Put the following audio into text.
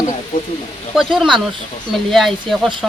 প্রচুর মানুষ মিলিয়ে আইছে। 100।